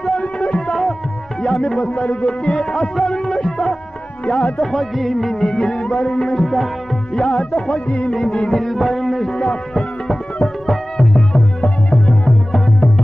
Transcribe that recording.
نشته، یا مې په سترګو کې اثر نشته، یا د خوږې مینې دلبر نشته، یا د خوږې مینې دلبر نشته.